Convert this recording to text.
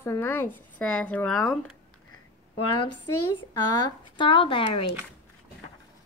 Nice, says Rump. Rump sees a strawberry.